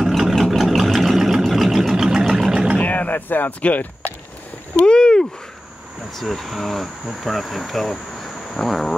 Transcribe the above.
Yeah, that sounds good. Woo! That's it. We'll burn up the impeller. I'm gonna